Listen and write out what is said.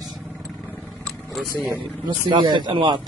روسية. روسية. كافة أنواع.